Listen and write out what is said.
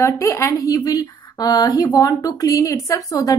Dirty and he want to clean itself, so the